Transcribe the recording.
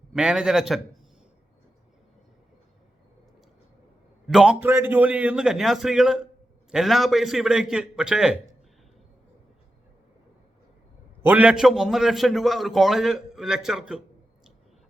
Manager അച്ഛൻ. ഡോക്ടറായിട്ട് ജോലി ചെയ്യുന്ന കന്യാസ്ത്രീകൾ എല്ലാ പൈസയും ഇവിടേക്ക്. പക്ഷേ 1 ലക്ഷം 1.5 ലക്ഷം രൂപ ഒരു കോളേജ് ലെക്ചർക്ക്.